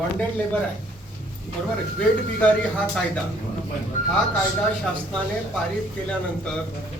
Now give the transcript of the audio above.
Bonded labour आहे, बरोबर आहे. वेठबिगारी हा कायदा शासनाने पारित केल्यानंतर.